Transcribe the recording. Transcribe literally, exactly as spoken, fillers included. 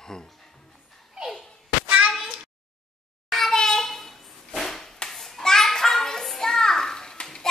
Daddy. Daddy. Dad, come and stop.